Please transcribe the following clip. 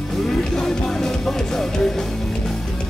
Ich kann meine weitergehen.